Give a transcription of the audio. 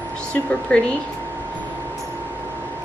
Super pretty.